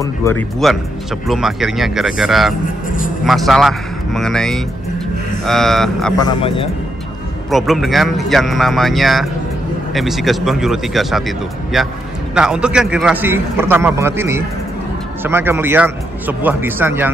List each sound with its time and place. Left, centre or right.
0.0 s speech: centre
6.1 s speech: centre
7.5 s a man's voice: centre